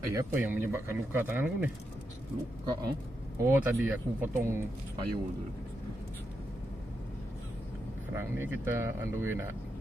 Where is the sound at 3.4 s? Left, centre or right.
Centre.